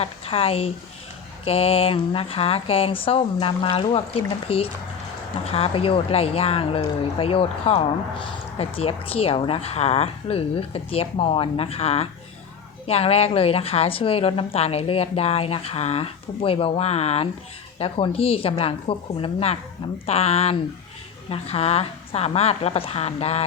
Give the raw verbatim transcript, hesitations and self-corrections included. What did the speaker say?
ดไข่ แกงนะคะ แกงส้มนำมาลวกจิ้มน้ำพริก นะคะ ประโยชน์หลายอย่างเลย ประโยชน์ของกระเจี๊ยบเขียวนะคะ หรือกระเจี๊ยบมอนนะคะ อย่างแรกเลยนะคะ ช่วยลดน้ำตาลในเลือดได้นะคะ ผู้ป่วยเบาหวาน และคนที่กำลังควบคุมน้ำหนักน้ำตาล นะคะ สามารถรับประทานได้